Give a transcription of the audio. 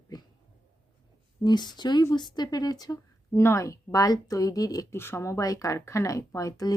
নিশ্চয়ই বুঝতে পেরেছ। 9, বাল্ব তৈরির একটি সমবায় কারখানায় 45।